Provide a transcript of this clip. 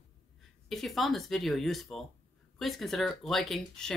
If you found this video useful, please consider liking, sharing,